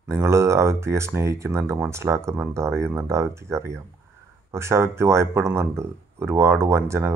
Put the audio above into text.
നിങ്ങൾ ആ വ്യക്തിയെ സ്നേഹിക്കുന്നുണ്ട്, മനസ്സിലാക്കുന്നുണ്ട്, അറിയുന്നുണ്ട്, ആ വ്യക്തിക്ക് അറിയാം. പക്ഷെ ആ വ്യക്തി ഭയപ്പെടുന്നുണ്ട്, ഒരുപാട് വഞ്ചനകൾ.